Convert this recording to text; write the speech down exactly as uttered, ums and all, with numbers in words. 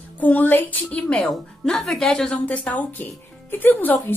Com leite e mel. Na verdade, nós vamos testar o quê? Que tem uns álcool em